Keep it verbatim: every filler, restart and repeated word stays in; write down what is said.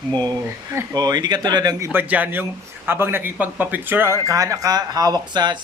Mo. Oh, hindi ka tulad ng iba dyan, yung habang nakipagpa-picture, ah, kahana ka hawak sa.